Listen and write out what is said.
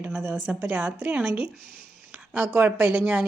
ഇടുന്ന ദിവസം. അപ്പോൾ രാത്രിയാണെങ്കിൽ കുഴപ്പമില്ല, ഞാൻ.